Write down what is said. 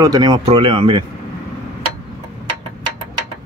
Tenemos problemas, miren.